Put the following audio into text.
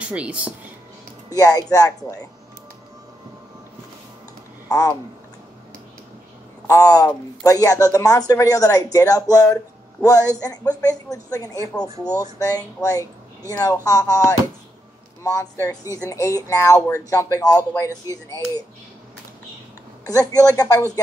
Trees. Yeah, exactly. But yeah, the monster video that I did upload was, and it was basically just like an April Fool's thing. Like, you know, haha, it's Monster Season 8 now, we're jumping all the way to Season 8. Because I feel like if I was